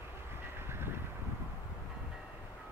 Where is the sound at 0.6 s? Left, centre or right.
Right.